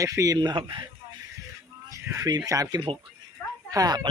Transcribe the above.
ฟิล์มนะครับ ฟิล์ม36ภาพ